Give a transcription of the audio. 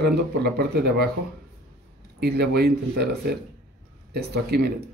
Agarrando por la parte de abajo y le voy a intentar hacer esto aquí, miren.